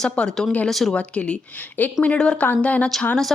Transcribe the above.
असा परतवून घ्यायला सुरुवात केली. 1 मिनिटवर कांदा आहे ना छान असा.